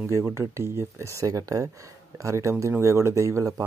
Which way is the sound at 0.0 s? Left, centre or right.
Right.